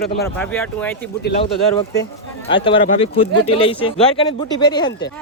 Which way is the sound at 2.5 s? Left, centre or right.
Centre.